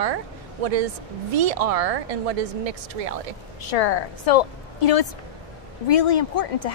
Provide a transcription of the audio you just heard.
What is VR, and what is mixed reality? Sure. So, you know, it's really important to